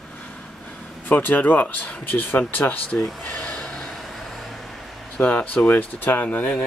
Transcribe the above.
40 odd watts, which is fantastic. So that's a waste of time then, isn't it?